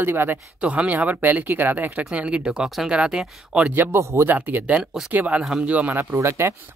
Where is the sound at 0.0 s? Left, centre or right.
Right.